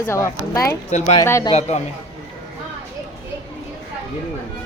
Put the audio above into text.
जाऊ आपण. बाय. चल, bye. Bye bye. जातो आम्ही.